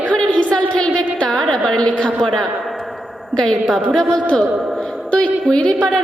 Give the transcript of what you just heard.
ঘরের হিসাল ঠেলবে তার আবার লেখাপড়া। গায়ের বাবুরা বলতো, তুই কুইরি পাড়ার।